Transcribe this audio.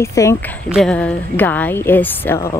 I think the guy is